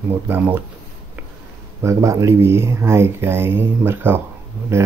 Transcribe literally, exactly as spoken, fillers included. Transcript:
một ba một. Và các bạn lưu ý hai cái mật khẩu đây.